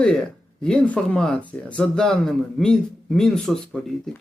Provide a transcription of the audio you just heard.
є інформація за даними Мінсоцполітики.